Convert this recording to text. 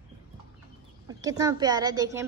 और कितना प्यारा देखें।